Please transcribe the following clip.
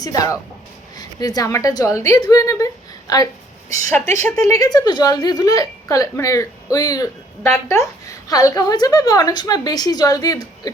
দাঁড়াও, যে জামাটা জল দিয়ে ধুয়ে নেবে, আর সাথে সাথে লেগেছে তো জল দিয়ে ধুলে মানে ওই দাগটা হালকা হয়ে যাবে, বা অনেক সময় বেশি জল দিয়ে।